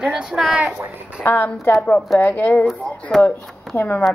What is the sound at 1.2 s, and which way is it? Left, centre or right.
Speech, left.